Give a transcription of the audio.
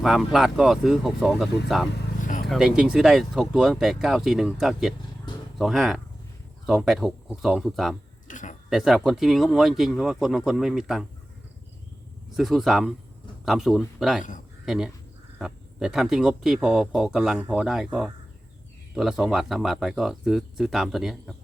ความพลาดก็ซื้อ 62 กับ 03 ครับ แต่จริงๆซื้อได้ 6 ตัวตั้งแต่ 941 97 25 286 62 03 ครับ แต่สำหรับคนที่มีงบน้อยจริงๆเพราะว่าคนบางคนไม่มีตังค์ซื้อ 03 30 ก็ได้ ครับ แค่เนี้ยครับ แต่ท่านที่งบที่พอกำลังพอได้ก็ตัวละ2 บาท 3 บาทไปก็ซื้อตามตัวเนี้ยครับ